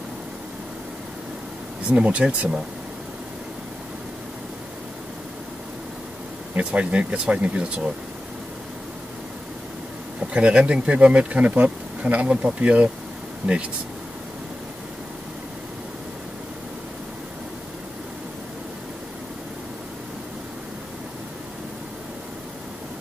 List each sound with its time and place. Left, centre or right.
1.9 s speech: right
6.5 s speech: right
10.3 s speech: centre